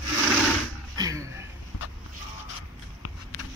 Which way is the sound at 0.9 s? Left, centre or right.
Centre.